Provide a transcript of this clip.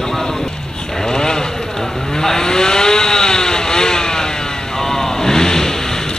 はい。